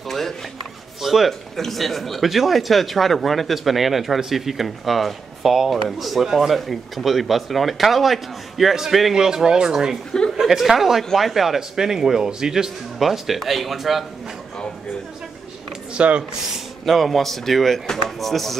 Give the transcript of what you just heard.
Flip. Slip. He said flip. Would you like to try to run at this banana and try to see if you can fall and slip on it and completely bust it on it? Kind of like you're at Spinning Wheels Roller Rink. It's kind of like Wipeout at Spinning Wheels. You just bust it. Hey, you want to try? Oh, I'm good. So, no one wants to do it. This is